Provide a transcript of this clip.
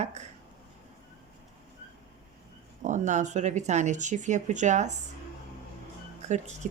Ondan sonra bir tane çift yapacağız. 42.